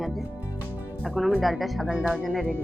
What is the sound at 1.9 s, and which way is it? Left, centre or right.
Speech, right.